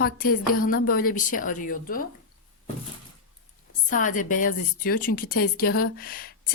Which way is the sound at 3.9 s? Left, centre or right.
Left.